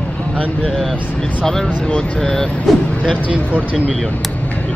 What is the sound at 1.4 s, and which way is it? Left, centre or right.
Speech, centre.